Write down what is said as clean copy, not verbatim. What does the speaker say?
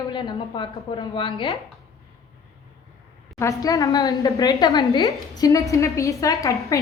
நம்ம பார்க்க போகிறோம் வாங்க. ஃபஸ்ட்டில் நம்ம இந்த ப்ரெட்டை வந்து சின்ன சின்ன பீஸாக கட்.